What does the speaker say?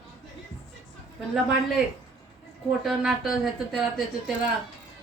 पण लबाडले, खोटं नाटं, ह्याचं त्याला त्याचं त्याला.